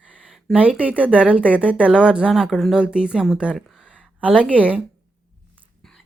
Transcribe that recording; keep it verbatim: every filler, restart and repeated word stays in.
Night అయితే ధరలు తెగుతాయి, తెల్లవారుజామున అక్కడ ఉండే వాళ్ళు తీసి అమ్ముతారు. అలాగే.